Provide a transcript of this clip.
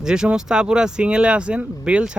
যে সমস্ত আপুরা সিঙ্গেলে আছেন, বেল।